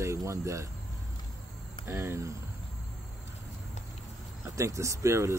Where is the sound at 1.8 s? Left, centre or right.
Right.